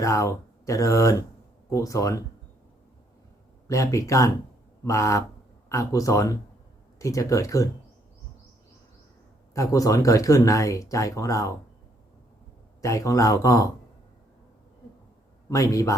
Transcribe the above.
เราเจริญกุศล และปิดกั้นบาปอกุศล ที่จะเกิดขึ้น ถ้ากุศลเกิดขึ้นในใจของเรา ใจของเราก็ ไม่มีบาป